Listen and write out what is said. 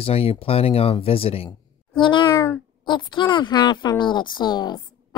Are you planning on visiting? You know, it's kind of hard for me to choose.